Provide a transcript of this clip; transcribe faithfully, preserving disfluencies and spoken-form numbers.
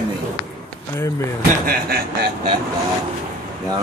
Amen. Now.